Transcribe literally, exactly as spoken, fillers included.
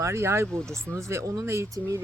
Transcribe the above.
Yay burcusunuz ve onun eğitimiyle